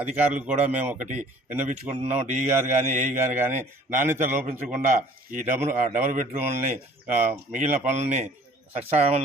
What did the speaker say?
అధికారులకు కూడా మేము ఒకటి విన్నవించుకుంటున్నాం. డి గారు కానీ ఏఈ గారు కానీ నాణ్యత లోపించకుండా ఈ డబుల్ బెడ్రూమ్ని మిగిలిన పనుల్ని సస్యామలంగా.